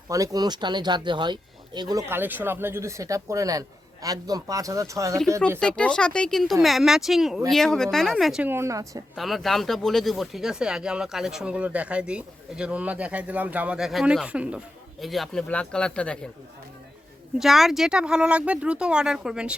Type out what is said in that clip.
অনেক অনুষ্ঠানে যেতে হয়। এগুলো কালেকশন আপনি যদি সেট আপ করে নেন, একদম 5000 6000 এটা কি টাকা। প্রত্যেকটার সাথেই কিন্তু ম্যাচিং ইয়ে হবে, তাই না? ম্যাচিং ওড়না আছে। তা আমরা দামটা বলে দিব, ঠিক আছে? আগে আমরা কালেকশনগুলো দেখাই দিই। এই যে রন্না দেখাই দিলাম, জামা দেখাই দিলাম। অনেক সুন্দর। এই যে আপনি ব্ল্যাক কালারটা দেখেন। যার যেটা ভালো লাগবে দ্রুত অর্ডার করবেন।